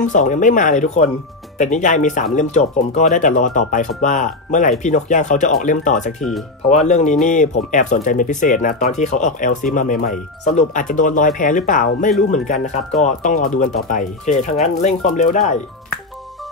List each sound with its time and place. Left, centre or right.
0.0 s speech: left